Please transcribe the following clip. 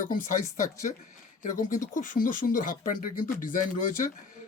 এরকম সাইজ থাকছে। এরকম কিন্তু খুব সুন্দর সুন্দর হাফ প্যান্টের কিন্তু ডিজাইন রয়েছে।